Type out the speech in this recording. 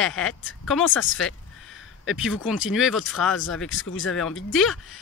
Comment ça se fait? Et puis vous continuez votre phrase avec ce que vous avez envie de dire.